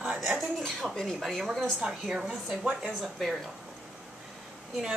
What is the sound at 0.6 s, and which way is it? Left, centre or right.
Speech, centre.